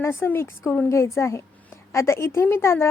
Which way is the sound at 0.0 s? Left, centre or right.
Left.